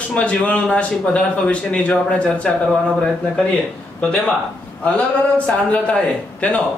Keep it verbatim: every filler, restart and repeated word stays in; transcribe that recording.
સૂક્ષ્મ જીવાણુનાશી પદાર્થો વિશેની જો આપણે ચર્ચા કરવાનો પ્રયત્ન કરીએ તો તેમાં અલગ અલગ સાંદ્રતાએ તેનો